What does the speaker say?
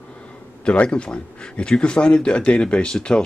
that I can find. If you can find a database that tells